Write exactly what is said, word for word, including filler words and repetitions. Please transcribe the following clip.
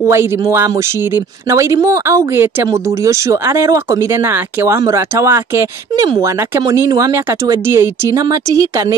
Wairimũ wa Mũciri. Na Wairimũ augĩte mũthuri ũcio arerwo akomire nake wa mũrata wake nĩ mwanake mũnini wa mĩaka mĩrongo ĩĩrĩ na inyanya na matihikanĩtie.